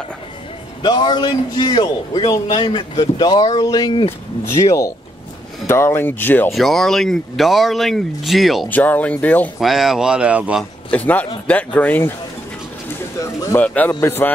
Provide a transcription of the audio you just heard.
Darling Jill. We're going to name it the Darling Jill. Darling Jill. Darling Jill. Jarling Dill? Well, whatever. It's not that green, but that'll be fine.